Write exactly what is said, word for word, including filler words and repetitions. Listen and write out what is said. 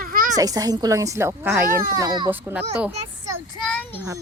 Isa-isahin ko lang yun sila ukayin pag naubos ko na to. That's so tiny.